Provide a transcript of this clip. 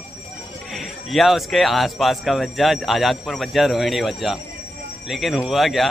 या उसके आसपास का बज्जा, आज़ादपुर बज्जा, रोहिणी बज्जा। लेकिन हुआ क्या,